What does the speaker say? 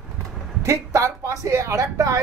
ঠিক তার পাশে আর একটা।